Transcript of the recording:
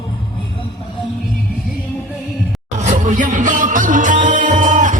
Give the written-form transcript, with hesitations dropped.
Soyam Bapanna.